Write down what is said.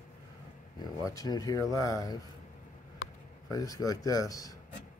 You're watching it here live. If I just go like this.